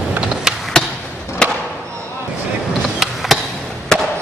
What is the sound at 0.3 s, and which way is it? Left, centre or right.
Skateboard, centre.